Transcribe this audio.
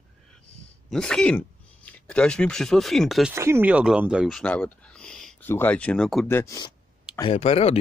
No z Chin. Ktoś mi przysłał z Chin, ktoś z Chin mnie ogląda już nawet. Słuchajcie, no kurde, parodię.